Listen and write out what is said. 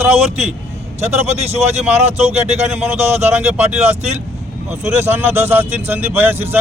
वरती छत्रपती शिवाजी महाराज चौक या ठिकाणी मनोजदादा जरांगे पाटील असतील, सुरेश अण्णा धस असतील, संदीप भैया.